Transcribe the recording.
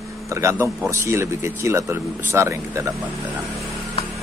Tergantung porsi lebih kecil atau lebih besar yang kita dapatkan.